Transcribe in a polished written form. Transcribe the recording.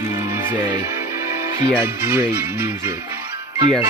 He had great music. He has